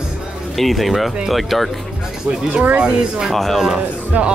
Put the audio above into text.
Anything, bro. They're like dark. Wait, these are fire. Or these ones. Oh, hell no.